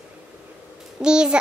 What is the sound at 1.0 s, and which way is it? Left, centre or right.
Speech, centre.